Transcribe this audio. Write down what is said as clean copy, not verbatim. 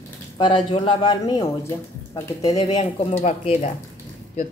Para yo lavar mi olla, para que ustedes vean cómo va a quedar. Yo